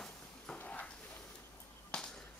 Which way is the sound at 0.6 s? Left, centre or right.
Centre.